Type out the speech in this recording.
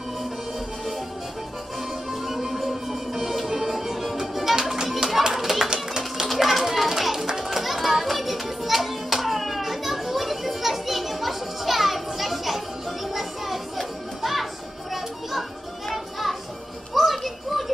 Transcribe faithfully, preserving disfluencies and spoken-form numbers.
Потому что день рождения нынче отмечать. Кто-то будет наслаждение, кто-то будет наслаждение, мошек чаем угощать. Приглашаю всех каши, муравьев и каракашек. Будет, будет.